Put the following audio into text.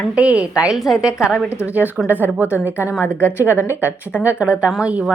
అంటే టైల్స్ అయితే కర్ర పెట్టి తుడిచేసుకుంటే సరిపోతుంది, కానీ మాది గచ్చు కదండి, ఖచ్చితంగా కడుగుతాము. ఈ.